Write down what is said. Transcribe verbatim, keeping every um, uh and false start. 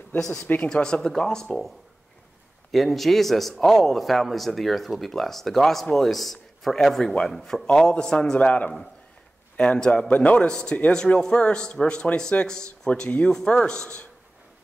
This is speaking to us of the gospel. In Jesus, all the families of the earth will be blessed. The gospel is for everyone, for all the sons of Adam. And uh, but notice, to Israel first, verse twenty-six, for to you first.